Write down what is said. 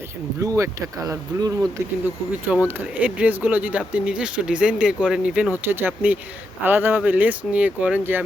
দেখেন ব্লু একটা কালার, ব্লুর মধ্যে কিন্তু খুবই চমৎকার। এই ড্রেসগুলো যদি আপনি নিজস্ব ডিজাইন দিয়ে করেন, ইভেন হচ্ছে যে আপনি আলাদাভাবে লেস নিয়ে করেন, যে।